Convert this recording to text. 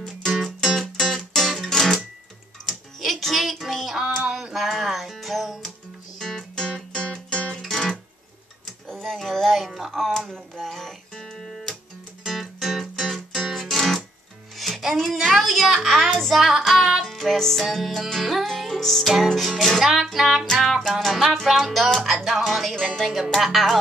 You keep me on my toes, but then you lay me on my back. And you know your eyes are pressing to my skin. And knock, knock, knock on my front door. I don't even think about.